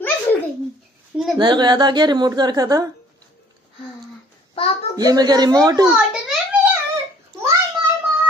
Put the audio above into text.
मैं भूल गई। नायरा को याद आ गया रिमोट का रखा था। हाँ, पापा ये मिल गया रिमोट।